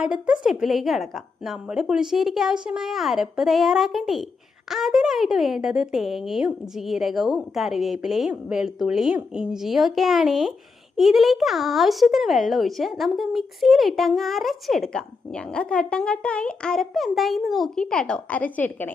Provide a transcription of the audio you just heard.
അടുത്ത സ്റ്റെപ്പിലേക്ക് കടക്കാം. നമ്മുടെ പുളിശ്ശേരിക്ക് ആവശ്യമായ അരപ്പ് തയ്യാറാക്കണ്ടേ? അതിനായിട്ട് വേണ്ടത് തേങ്ങയും ജീരകവും കറിവേപ്പിലയും വെളുത്തുള്ളിയും ഇഞ്ചിയും ഒക്കെയാണേ. ഇതിലേക്ക് ആവശ്യത്തിന് വെള്ളം ഒഴിച്ച് നമുക്ക് മിക്സിയിലിട്ട് അങ്ങ് അരച്ചെടുക്കാം. ഞങ്ങൾ ഘട്ടം ഘട്ടമായി അരപ്പ് എന്തായിന്ന് നോക്കിയിട്ടാട്ടോ അരച്ചെടുക്കണേ.